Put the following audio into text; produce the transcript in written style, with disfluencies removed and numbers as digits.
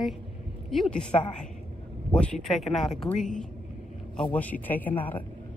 You decide. Was she taken out of greed or was she taken out of